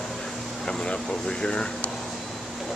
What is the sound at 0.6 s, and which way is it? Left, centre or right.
Speech, centre.